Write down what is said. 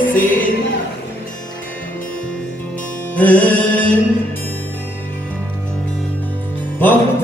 Sehen.